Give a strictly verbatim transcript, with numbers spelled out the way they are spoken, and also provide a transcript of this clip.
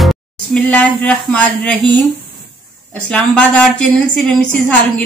बिस्मिल्लाहिर्रहमानिर्रहीम। Islamabad art channel से मैं मिसेस हारून।